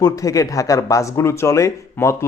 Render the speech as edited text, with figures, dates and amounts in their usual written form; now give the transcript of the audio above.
থেকে ঢাকার বাসগুলো চলে মতলব।